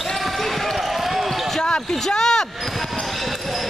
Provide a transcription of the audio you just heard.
Good job, good job.